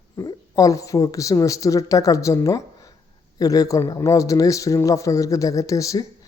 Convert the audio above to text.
অল্প কিছু মিস্ত্রির টাকার জন্য এগুলো করেন। আমরা অরিজিনাল স্প্রিংগুলো আপনাদেরকে দেখাইতেছি।